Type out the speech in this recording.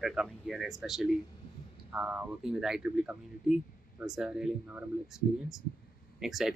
After coming here, especially working with IEEE community, it was a really memorable experience. Next, I